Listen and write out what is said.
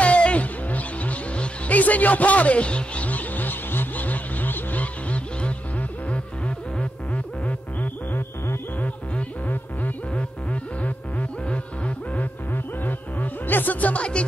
He's in your party. Listen to my DJ.